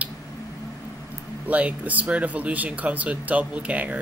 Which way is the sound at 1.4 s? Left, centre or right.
Centre.